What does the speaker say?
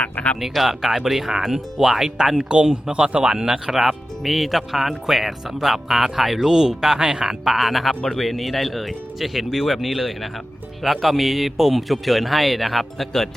นะครับ นี่ก็กายบริหารหวายตันกงนครสวรรค์นะครับ มีสะพานแขวนสำหรับมาถ่ายรูปก็ให้อาหารปลานะครับ บริเวณนี้ได้เลย จะเห็นวิวแบบนี้เลยนะครับ แล้วก็มีปุ่มฉุกเฉินให้นะครับ ถ้าเกิด